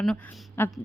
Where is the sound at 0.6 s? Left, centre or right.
Left.